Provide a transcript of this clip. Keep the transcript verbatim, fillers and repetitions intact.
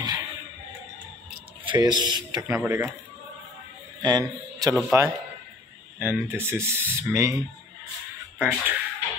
Face ढकना पड़ेगा। And चलो bye, and this is me, but.